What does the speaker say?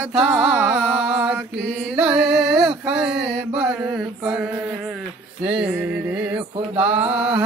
था किले खैबर पर शेर खुदा।